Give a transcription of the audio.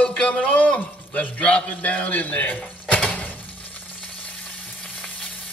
Coming on. Let's drop it down in there.